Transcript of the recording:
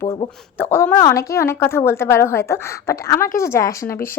পরবো। তো তোমরা অনেকেই অনেক কথা বলতে পারো হয়তো, বাট আমার কিছু যায় আসে না। বিশ্বাস।